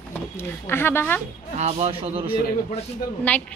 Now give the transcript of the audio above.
আহাবাহা? আবার 1700 টাকা। নাইট।